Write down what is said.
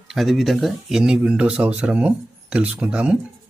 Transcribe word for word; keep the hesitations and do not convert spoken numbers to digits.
అదేవిధంగా ఎన్ని విండోస్ అవసరమో తెలుసుకుందాము.